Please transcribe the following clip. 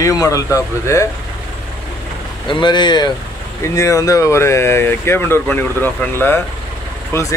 New model top இது. இது மாதிரி இன்ஜின் வந்து ஒரு கேபின் டோர் பண்ணி கொடுத்துருக்கோம் ஃப்ரண்டில். ஃபுல்.